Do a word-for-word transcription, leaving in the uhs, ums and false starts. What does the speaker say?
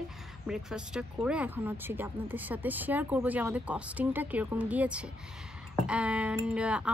ব্রেকফাস্টটা করে এখন হচ্ছে কি আপনাদের সাথে শেয়ার করবো যে আমাদের কস্টিংটা কীরকম গিয়েছে। অ্যান্ড।